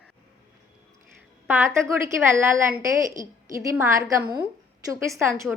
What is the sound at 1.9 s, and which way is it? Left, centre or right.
A woman's voice, centre.